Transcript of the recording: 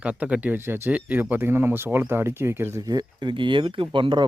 கத்தை கட்டி வச்சாச்சு. இது பார்த்திங்கன்னா நம்ம சோளத்தை அடுக்கி வைக்கிறதுக்கு. இதுக்கு எதுக்கு பண்ணுறோம்.